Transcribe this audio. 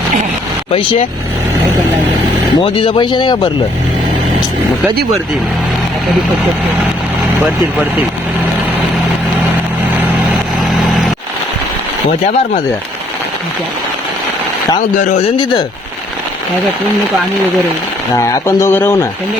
पैसे मोदीचं पैसे नाही का भरलं? मग कधी भरतील? भरतील भरतील. होत्या बार मध्ये काम घर होते ना तिथं. कोण नको, आम्ही वगैरे. हा, आपण दोघं राहू ना.